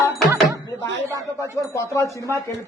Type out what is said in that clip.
మీ భార్య భర్త కలుసుకొని కొత్త వాళ్ళు సినిమాకి వెళ్ళి.